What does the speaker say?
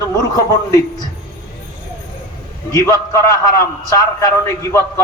মূর্খ পণ্ডিত। গীবত করা হারাম, চার কারণে গীবত।